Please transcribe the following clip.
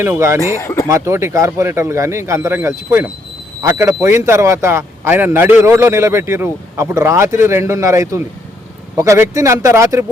నేను కానీ మా తోటి కార్పొరేటర్లు కానీ ఇంకా అందరం కలిసిపోయినాం. అక్కడ పోయిన తర్వాత ఆయన నడి రోడ్లో నిలబెట్టిర్రు. అప్పుడు రాత్రి 2:30 అవుతుంది. ఒక వ్యక్తిని అంత రాత్రి.